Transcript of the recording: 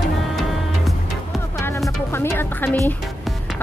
Paalam na po kami at kami.